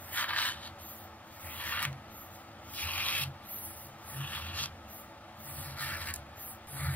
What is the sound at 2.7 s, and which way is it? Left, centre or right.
Sanding, left.